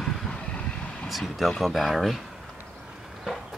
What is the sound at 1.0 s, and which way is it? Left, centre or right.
Speech, centre.